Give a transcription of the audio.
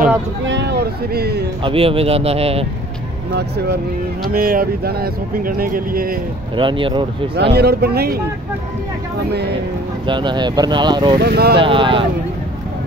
आ चुके हैं और श्री अभी हमें जाना है नागसेवर। हमें अभी जाना है शॉपिंग करने के लिए रानिया रोड। रानिया रोड पर नहीं, हमें जाना है बरनाला रोड।